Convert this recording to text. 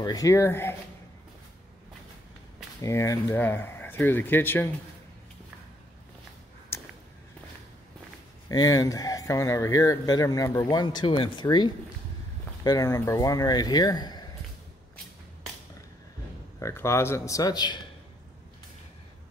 Over here and through the kitchen, and coming over here, bedroom number 1, 2, and 3. Bedroom number 1 right here, our closet and such.